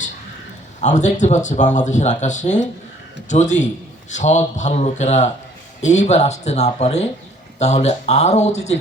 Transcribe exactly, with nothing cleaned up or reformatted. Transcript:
আমরা দেখতে পাচ্ছি বাংলাদেশের আকাশে যদি সৎ ভালো লোকেরা এইবার আসতে না পারে, তাহলে আরও অতীতের।